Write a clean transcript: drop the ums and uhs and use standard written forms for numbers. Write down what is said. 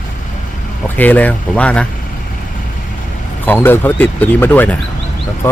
โอเคเลยผมว่านะ ของเดิมเขาติดตัวนี้มาด้วยเนี่ยแล้วก็